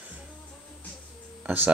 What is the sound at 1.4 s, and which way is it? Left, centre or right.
Speech, right.